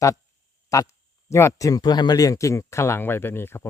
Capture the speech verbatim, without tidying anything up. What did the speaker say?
ตัด ตัดยอดทิ่มเพื่อให้มาเลี้ยงกิ่งข้างหลังไว้แบบนี้ครับผม.